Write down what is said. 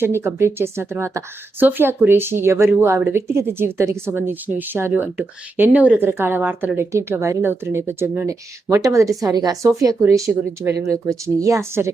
ని కంప్లీట్ చేసిన తర్వాత సోఫియా ఖురేషి ఎవరు, ఆవిడ వ్యక్తిగత జీవితానికి సంబంధించిన విషయాలు అంటూ ఎన్నో రకరకాల వార్తలు నెట్టింట్లో వైరల్ అవుతున్న నేపథ్యంలోనే మొట్టమొదటిసారిగా సోఫియా ఖురేషి గురించి వెలుగులోకి వచ్చిన ఈ ఆశ్చర్య.